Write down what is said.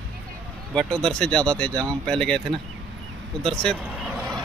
But उधर से ज़्यादा थे जहाँ हम पहले गए थे ना, उधर से।